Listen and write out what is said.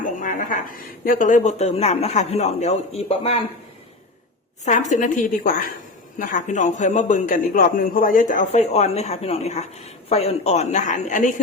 ออกมานะคะเดี๋ยวก็เลยบ่เติมน้ำนะคะ พี่น้องเดี๋ยวอีกประมาณ 30 นาทีดีกว่านะคะ พี่น้องค่อยมาเบิ่งกันอีกรอบนึงเพราะว่าจะเอาไฟอ่อนเลยค่ะ พี่น้องนี่ค่ะ ไฟอ่อนๆนะคะ อันนี้คือ